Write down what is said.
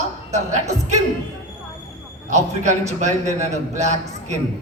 The red skin. Africa నుంచి బయలుదేరిన black skin.